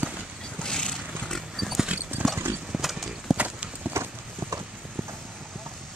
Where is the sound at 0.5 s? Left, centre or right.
Centre.